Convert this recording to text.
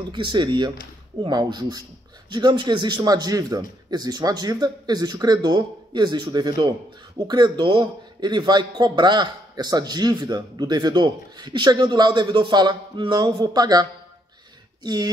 Do que seria o mal justo. Digamos que existe uma dívida. Existe uma dívida, existe o credor e existe o devedor. O credor, ele vai cobrar essa dívida do devedor. E chegando lá, o devedor fala, não vou pagar. E